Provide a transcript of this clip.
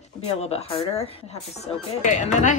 It'd be a little bit harder. I'd have to soak it. Okay, and then I